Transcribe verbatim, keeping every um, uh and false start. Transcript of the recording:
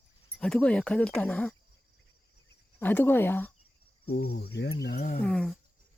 అదిగోయా కదులుతానా, అదిగోయా. ఓ ఏన్నా? ఉం.